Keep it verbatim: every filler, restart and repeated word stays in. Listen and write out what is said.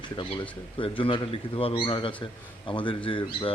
সেটা বলেছে। তো এর জন্য একটা লিখিতভাবে ওনার কাছে আমাদের যে।